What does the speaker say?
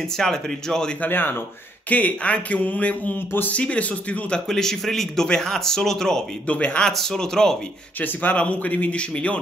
Essenziale per il gioco di Italiano, che anche un possibile sostituto a quelle cifre lì, dove cazzo lo trovi? Dove cazzo lo trovi? Cioè, si parla comunque di 15 milioni.